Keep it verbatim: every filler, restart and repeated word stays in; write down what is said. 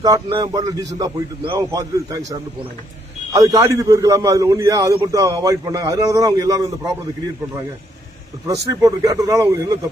காட்டினேன், பாட்டில் டீசெண்டாக போயிட்டு இருந்தேன். அவங்க பார்த்துட்டு thanks சார்னு போனாங்க. அது காட்டிட்டு போயிருக்கலாமே. அதுல ஒண்ணு ஏன் அதை மட்டும் அவாய்ட் பண்ணாங்க? அதனால தான் அவங்க எல்லாரும் இந்த ப்ராப்ளத்தை கிரியேட் பண்றாங்க. பிரஸ் ரிப்போர்ட்டர் கேட்டதுனால அவங்க என்ன தப்பு?